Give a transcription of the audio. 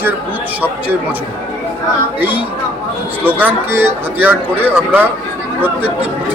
Booth সবচেয়ে মজবুত, এই স্লোগানকে হাতিয়ার করে আমরা প্রত্যেকটি বুথে।